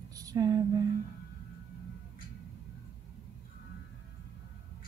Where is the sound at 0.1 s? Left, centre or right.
Centre.